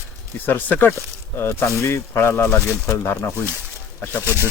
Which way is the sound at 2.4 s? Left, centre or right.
Centre.